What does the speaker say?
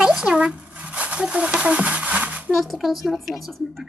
Коричневого. Пусть будет такой мягкий коричневый цвет. Сейчас мы вот так.